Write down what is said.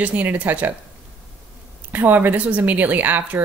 Just needed a touch up. However, this was immediately after.